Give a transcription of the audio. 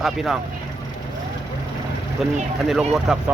ครับพี่น้อง เพิ่นท่านได้ลงรถครับ